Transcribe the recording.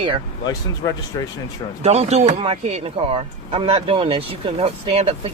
Here. License, registration, insurance. Don't do it with my kid in the car. I'm not doing this. You can stand up for